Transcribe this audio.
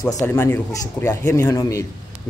Wa Salimani ruhushukuria he mihono mili.